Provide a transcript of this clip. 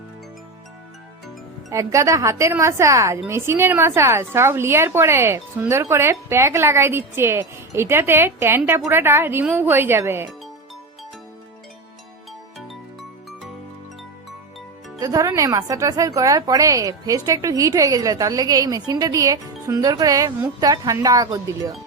এক গাদা হাতের মাসাজ, মেশিনের মাসাজ সব লিয়ার পরে সুন্দর করে প্যাক লাগাই দিচ্ছে। এটাতে ট্যানটা পুরাটা রিমুভ হয়ে যাবে। তো ধরো মাসাজ টাসাজ করার পরে ফেসটা একটু হিট হয়ে গেছিল, তার লেগে এই মেশিনটা দিয়ে সুন্দর করে মুখটা ঠান্ডা করে দিল।